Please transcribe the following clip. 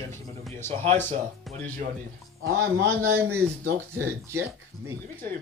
Gentleman over here. So hi sir, what is your name? Hi, my name is Dr. Jack Mink. Let me tell you.